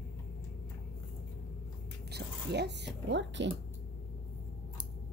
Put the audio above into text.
So yes, working.